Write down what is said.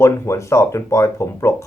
บนหวนสอบจนปลอยผมปลก